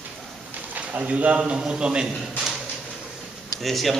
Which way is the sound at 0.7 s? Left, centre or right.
Right.